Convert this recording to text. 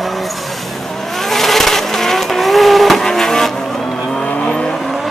(no speech)